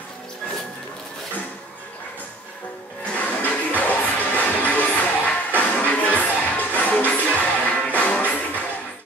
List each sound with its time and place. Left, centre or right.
3.2 s music: left